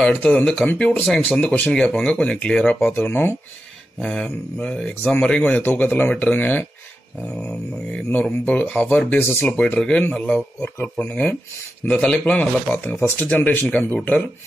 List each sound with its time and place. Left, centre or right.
0.1 s speech: left
2.9 s speech: left
4.0 s speech: centre
10.6 s speech: left